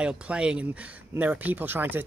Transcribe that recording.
Playing, and there are people trying to